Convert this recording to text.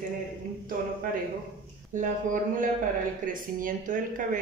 Tener un tono parejo. La fórmula para el crecimiento del cabello.